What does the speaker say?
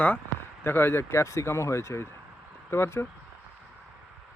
না, দেখো এই যে ক্যাপসিকামও হয়েছে, দেখতে পাচ্ছ?